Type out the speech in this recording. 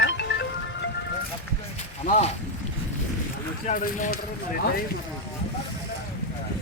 అన్నా.